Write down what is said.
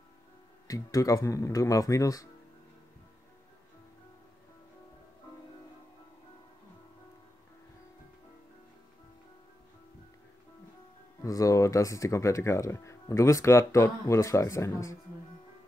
Drück mal auf Minus. So, das ist die komplette Karte. Und du bist gerade dort, wo das Fragezeichen ist.